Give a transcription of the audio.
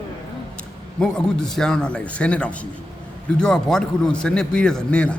မဟုတ်အခုဆရာတော်လိုက်10နှစ်တောင်ရှိပြီ။လူတယောက်ကဘဝတစ်ခုလုံး10နှစ်ပြီးတယ်ဆိုနင်းလား။